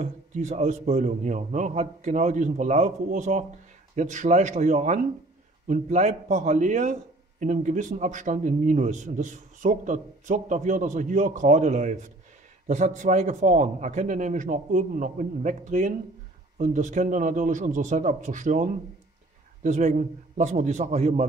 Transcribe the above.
Diese Ausbeulung hier, ne, hat genau diesen Verlauf verursacht. Jetzt schleicht er hier ran und bleibt parallel in einem gewissen Abstand in Minus. Und das sorgt dafür, dass er hier gerade läuft. Das hat zwei Gefahren. Er könnte nämlich nach oben, nach unten wegdrehen und das könnte natürlich unser Setup zerstören. Deswegen lassen wir die Sache hier mal.